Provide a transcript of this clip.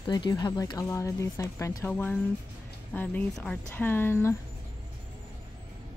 But they do have like a lot of these like bento ones. These are 10.